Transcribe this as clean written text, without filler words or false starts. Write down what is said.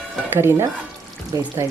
ಕರಿನ ಬೇಯಿಸ್ತಾ.